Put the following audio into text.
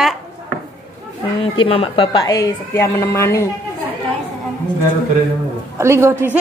Iki mama bapake setia menemani. Linggo dhisik.